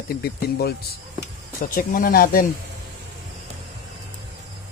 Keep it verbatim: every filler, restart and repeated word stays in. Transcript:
fifteen volts. So check muna natin.